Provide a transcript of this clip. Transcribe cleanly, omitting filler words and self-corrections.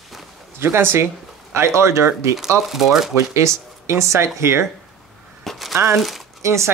You can see I ordered the UpBoard, which is inside here, and inside.